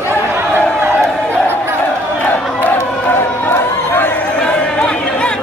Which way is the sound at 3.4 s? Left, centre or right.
Left.